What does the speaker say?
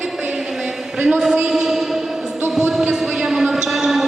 Пильними, приносіть здобутки своєму навчальному.